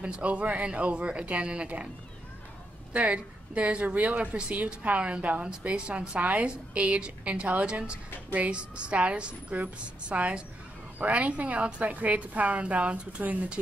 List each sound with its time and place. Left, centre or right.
0.0 s a woman's voice: centre
2.9 s a woman's voice: right